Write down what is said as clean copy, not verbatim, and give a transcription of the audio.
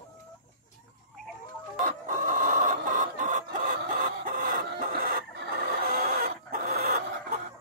(no speech)